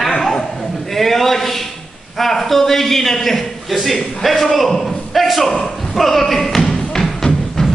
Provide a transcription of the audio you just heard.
Όχι. Αυτό δεν γίνεται. Και εσύ, έξω από εδώ! Έξω! Προδότη!